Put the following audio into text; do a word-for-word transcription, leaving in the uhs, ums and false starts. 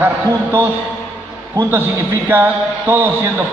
Juntos, juntos significa todos siendo